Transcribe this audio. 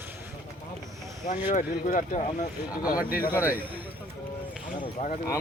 জাহাঙ্গীর ভাই ডিল করে আমার ডিল করাই।